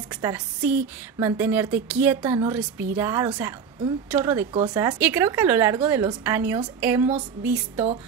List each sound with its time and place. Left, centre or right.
0.1 s a woman's voice: centre